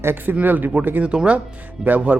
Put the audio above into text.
Accidental রিপোর্টে কিন্তু তোমরা ব্যবহার।